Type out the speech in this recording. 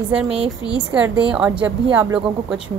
Freezer में fridge कर दें और जब भी आप लोगों को कुछ।